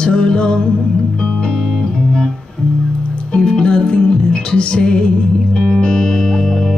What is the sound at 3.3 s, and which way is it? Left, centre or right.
Music, left.